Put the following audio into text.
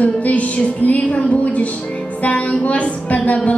Ты счастливым будешь, сам Господа.